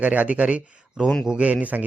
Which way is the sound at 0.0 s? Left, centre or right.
Right.